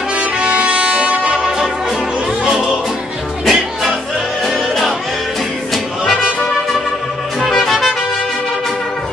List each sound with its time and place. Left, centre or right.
0.2 s music: right
2.4 s music: centre
7.3 s music: centre